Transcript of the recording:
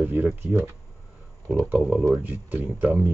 Vir aqui, ó, colocar o valor de 30 mil.